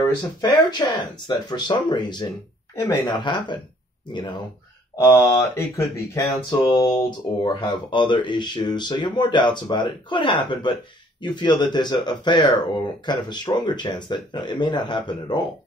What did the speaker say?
There is a fair chance that for some reason it may not happen. It could be canceled or have other issues. So you have more doubts about it. It could happen, but you feel that there's a fair or kind of a stronger chance that it may not happen at all.